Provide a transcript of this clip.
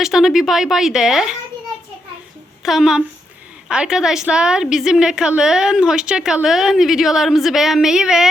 Arkadaşlarına bir bay bay de. Tamam. Arkadaşlar bizimle kalın, hoşça kalın. Videolarımızı beğenmeyi ve